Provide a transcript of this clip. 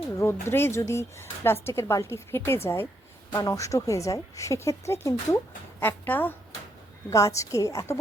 রোদ্রে যদি প্লাস্টিকের বালতি ফেটে যায় বা নষ্ট হয়ে যায়, সেক্ষেত্রে কিন্তু একটা গাছকে এত।